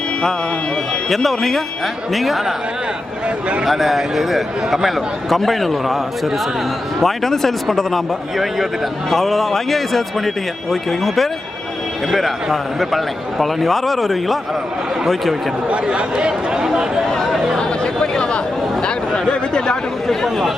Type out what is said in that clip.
ஆ, எந்த ஊர் நீங்கள்? நீங்கள்? நான் இந்த இது கம்மையலூர். கம்பைநல்லூரா? சரி சரிங்க. வாங்கிட்டு வந்து சேல்ஸ் பண்ணுறது நாம். இங்கே வாங்கி வந்துட்டேன். அவ்வளோதான், வாங்கி சேல்ஸ் பண்ணிட்டீங்க. Okay okay. உங்கள் பேர்? என் பேரா? ஆ. என் பேர் பழனி. பழனி. வார வாரம் வருவீங்களா? ஓகே ஓகேண்ணா. செக் பண்ணலாம்.